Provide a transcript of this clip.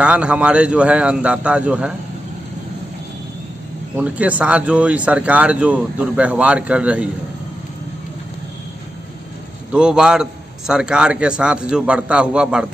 किसान हमारे जो है अन्नदाता जो है, उनके साथ जो इस सरकार जो दुर्व्यवहार कर रही है, दो बार सरकार के साथ जो बढ़ता